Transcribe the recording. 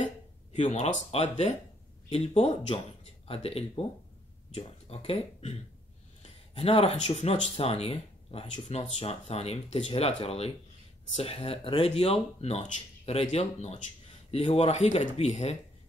Humerus at the elbow joint، at the elbow joint، okay. هنا راح نشوف notch ثانية، راح نشوف notch ثانية متجهة laterally، تصيحها radial notch. Radial notch اللي هو راح يقعد بيها.